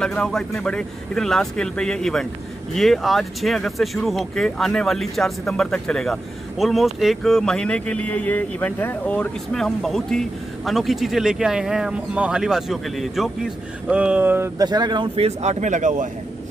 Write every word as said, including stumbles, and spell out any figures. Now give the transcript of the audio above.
लग रहा होगा इतने बड़े, इतने लार्ज स्केल पे ये इवेंट। ये आज छह अगस्त से शुरू होके आने वाली चार सितंबर तक चलेगा। ऑलमोस्ट एक महीने के लिए ये इवेंट है और इसमें हम बहुत ही अनोखी चीज़ें लेके आए हैं मोहाली वासियों के लिए, जो कि दशहरा ग्राउंड फेज़ आठ में लगा हुआ है।